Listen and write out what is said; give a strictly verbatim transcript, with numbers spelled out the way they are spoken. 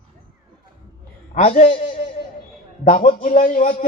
આજે દાહોદ જિલ્લાની વાત.